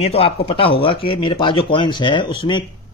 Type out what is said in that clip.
तो आपको पता होगा कि मेरे पास जो कॉइन्स है उसमें।